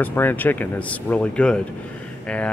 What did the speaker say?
Brand chicken is really good. And